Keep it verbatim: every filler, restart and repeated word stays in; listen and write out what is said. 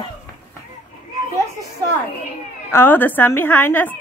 Here's the sun. Oh, the sun behind us?